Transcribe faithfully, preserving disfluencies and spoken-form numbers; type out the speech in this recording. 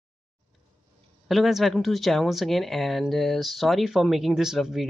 Hello guys, welcome to the channel once again, and uh, sorry for making this rough video.